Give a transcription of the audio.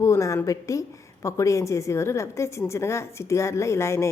నానబెట్టి పకోడీ ఏం చేసేవారు, లేకపోతే చిన్న చిన్నగా చిట్టిగారులా ఇలా అయినా.